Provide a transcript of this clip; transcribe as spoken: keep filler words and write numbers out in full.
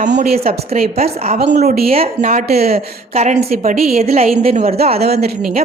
நம்முடைய சப்ஸ்கிரைபர்ஸ் அவங்களுடைய நாட்டு கரன்சி படி எதில் ஐந்துன்னு வருதோ அதை வந்துட்டு நீங்கள்.